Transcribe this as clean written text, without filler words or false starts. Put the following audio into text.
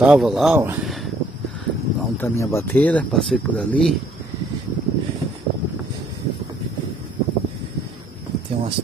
Tava lá, ó. Lá onde tá minha bateira, passei por ali. Tem umas